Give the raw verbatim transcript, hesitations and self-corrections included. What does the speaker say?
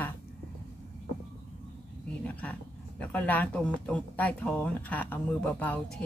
นี่นะคะแล้วก็ล้างตรงตรงใต้ท้องนะคะเอามือเบาๆเช็ด